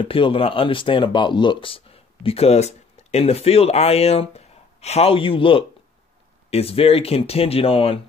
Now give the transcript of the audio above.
Appeal, and I understand about looks, because in the field I am, how you look is very contingent on.